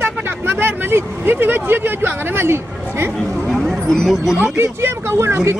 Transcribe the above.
Chako dak maber malich. Itiwe chiegi ojwang're malich. Eh? Ok ichiem kawuono ok.